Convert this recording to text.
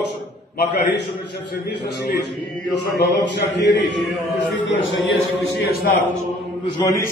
Μακαρίσουμε τους ευσεβείς βασιλείς, τους Ορθοδόξους αρχιερείς, τους δίδωρες Αγίας Εκκλησίας Ταύτης, τους γονείς.